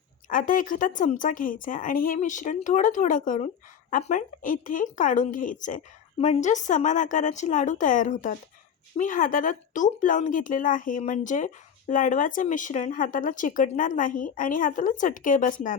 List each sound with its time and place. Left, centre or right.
0.3 s speech: left